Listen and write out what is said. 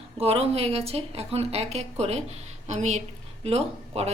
গরম হয়ে গেছে, এখন এক এক করে আমি এগুলো কড়াই।